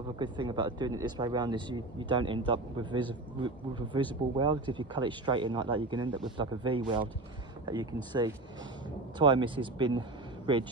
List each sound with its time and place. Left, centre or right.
0.2 s speech: centre